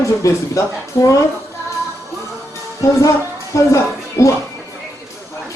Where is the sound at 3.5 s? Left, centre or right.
Left.